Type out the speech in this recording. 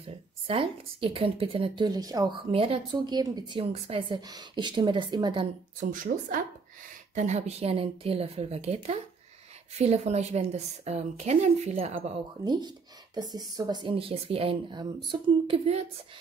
Salz. Ihr könnt bitte natürlich auch mehr dazugeben, beziehungsweise ich stimme das immer dann zum Schluss ab. Dann habe ich hier einen Teelöffel Vegeta. Viele von euch werden das kennen, viele aber auch nicht. Das ist sowas Ähnliches wie ein Suppengewürz.